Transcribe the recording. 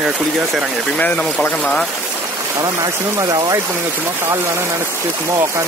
குளிக்க தான் செய்கிறாங்க. எப்பயுமே அது நம்ம பழக்கம் தான். ஆனால் மேக்ஸிமம் அதை அவாய்ட் பண்ணுங்க. சும்மா கால் வேணாம்னு நினச்சிட்டு சும்மா உட்காந்து.